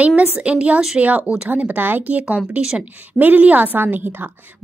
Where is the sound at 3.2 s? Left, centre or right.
Right.